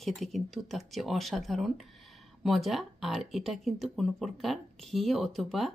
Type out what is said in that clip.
খেতে কিন্তু তার চেয়ে অসাধারণ মজা। আর এটা কিন্তু কোনো প্রকার ঘি অথবা